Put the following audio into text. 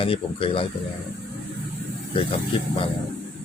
อันนี้ผมเคยไลฟ์ไปแล้ว เคยทำคลิปมาแล้ว